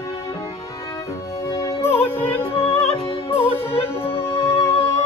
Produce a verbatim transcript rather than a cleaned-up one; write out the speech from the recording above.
Guten Tag, guten Tag.